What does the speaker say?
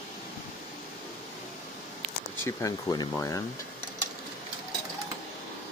A £2 coin in my hand.